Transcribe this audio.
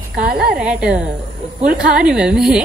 කාලා රෑට full carnival මෙහෙ.